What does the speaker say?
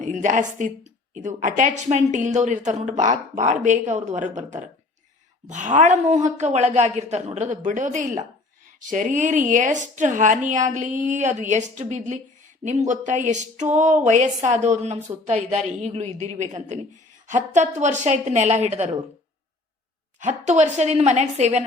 ಜಾಸ್ತಿ ಇದು ಅಟ್ಯಾಚ್ಮೆಂಟ್ ಇಲ್ದವ್ರು ಇರ್ತಾರೆ ನೋಡ್ರಿ, ಭಾಳ ಬೇಗ ಅವ್ರದ್ದು ಹೊರಗೆ ಬರ್ತಾರೆ. ಭಾಳ ಮೋಹಕ್ಕೆ ಒಳಗಾಗಿರ್ತಾರೆ ನೋಡ್ರಿ, ಅದು ಬಿಡೋದೇ ಇಲ್ಲ. ಶರೀರ ಎಷ್ಟು ಹಾನಿಯಾಗಲಿ, ಅದು ಎಷ್ಟು ಬಿದ್ಲಿ, ನಿಮ್ಗೆ ಗೊತ್ತಾ, ಎಷ್ಟೋ ವಯಸ್ಸಾದವರು ನಮ್ಮ ಸುತ್ತ ಇದ್ದಾರೆ, ಈಗಲೂ ಇದ್ದಿರ್ಬೇಕಂತೀನಿ. 10-10 ವರ್ಷ ಆಯ್ತು ನೆಲ ಹಿಡ್ದಾರ ಅವ್ರು. 10 ವರ್ಷದಿಂದ ಮನ್ಯಾಗ ಸೇವೆ.